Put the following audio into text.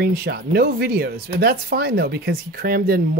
Screenshot. No videos. That's fine though, because he crammed in